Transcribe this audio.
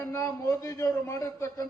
ಮೋದಿಜಿಯವರು ಮಾಡಿರ್ತಕ್ಕಂಥ.